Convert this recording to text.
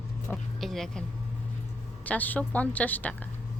এই যে দেখেন 450 টাকা।